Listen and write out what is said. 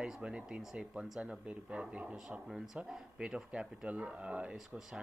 Price भने 395 रुपियाँ देख्न सक्नुहुन्छ। Paid of capital यसको।